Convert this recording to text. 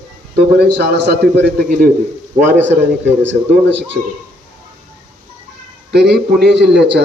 तोपर्यंत शाळा सातवीपर्यंत गेली होती. वारे सर आणि खैरे सर दोन शिक्षक होते. तरी पुणे जिल्ह्याच्या.